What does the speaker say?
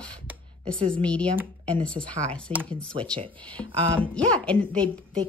This is medium and this is high, so you can switch it. Yeah, and they